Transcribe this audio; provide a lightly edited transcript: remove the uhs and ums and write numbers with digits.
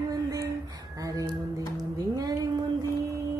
Munding, Aring Munding, Munding, Aring Munding.